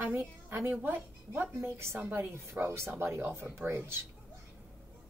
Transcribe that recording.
I mean, what makes somebody throw somebody off a bridge?